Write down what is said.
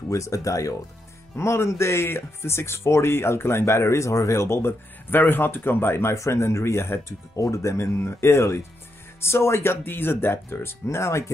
with a diode. Modern day 640 alkaline batteries are available, but very hard to come by. My friend Andrea had to order them in Italy. So I got these adapters. Now I can